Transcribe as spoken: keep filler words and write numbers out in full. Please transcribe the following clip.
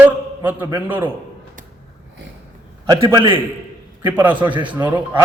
ಮತ್ತು Bengaluru ಅತ್ತಿಪಲ್ಲಿ tipper association ಅವರು.